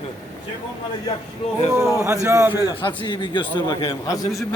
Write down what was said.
Çek onları yakışıklı olsun. Oo, Hacı abi. Şöyle Hacı'yı bir göster bakayım. Hacı Bizim.